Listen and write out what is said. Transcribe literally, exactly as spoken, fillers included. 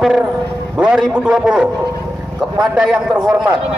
dua ribu dua puluh kepada yang terhormat.